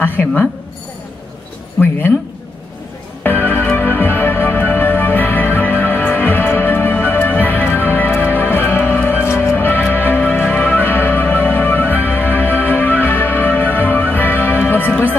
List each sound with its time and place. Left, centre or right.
0.2 s speech: centre
3.3 s music: left